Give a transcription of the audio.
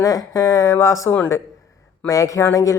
തന്നെ വാസുവുമുണ്ട്. മേഘയാണെങ്കിൽ.